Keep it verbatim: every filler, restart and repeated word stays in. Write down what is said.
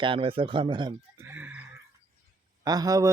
การไว้ซะก่อนว่าซั่น อ่ะเฮา